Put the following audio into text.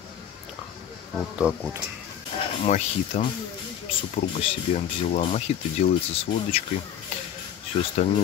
Вот так вот. Мохито. Супруга себе взяла. Мохито делается с водочкой. Все остальное.